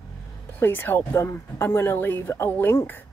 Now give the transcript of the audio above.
Please help them. I'm going to leave a link.